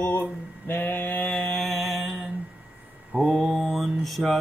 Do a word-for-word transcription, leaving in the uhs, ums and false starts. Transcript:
Nen. Hon.